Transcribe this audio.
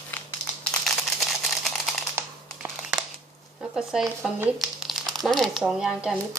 แล้วก็ใส่ เขามีมาให้สองอย่างจ้ะ มี